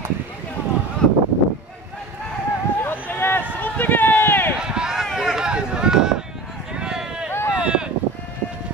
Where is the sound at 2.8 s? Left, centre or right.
Left.